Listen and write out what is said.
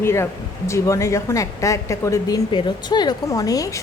জীবনে যখন একটা একটা করে দিন পেরোচ্ছ, এরকম অনেক।